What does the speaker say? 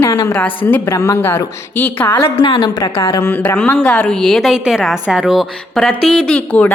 రాసింది బ్రహ్మంగారు. ఈ కాలజ్ఞానం ప్రకారం బ్రహ్మంగారు ఏదైతే రాశారో ప్రతీదీ కూడా.